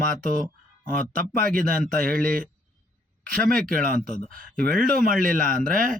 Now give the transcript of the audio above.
ಮಾತು ತಪ್ಪಾಗಿದೆ ಅಂತ ಹೇಳಿ ಕ್ಷಮೆ ಕೇಳೋವಂಥದ್ದು. ಇವೆರಡೂ ಮಾಡಲಿಲ್ಲ ಅಂದರೆ.